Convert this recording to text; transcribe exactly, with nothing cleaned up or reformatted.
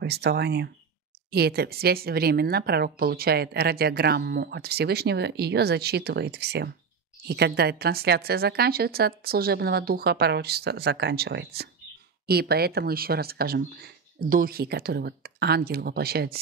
Повествования. И эта связь временно, пророк получает радиограмму от Всевышнего, ее зачитывает всем. И когда трансляция заканчивается от служебного духа, пророчество заканчивается. И поэтому еще раз скажем, духи, которые вот ангел воплощает.